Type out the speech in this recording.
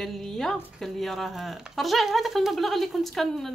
قال لي راه رجع هذاك المبلغ اللي كنت.